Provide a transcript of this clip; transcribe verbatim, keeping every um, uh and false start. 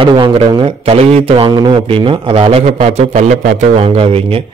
மாடு வாங்குறவங்க தலையீத்து வாங்கணும் அப்படின்னா அதை அழகை பார்த்தோ பல்லை பார்த்தோ வாங்காதீங்க.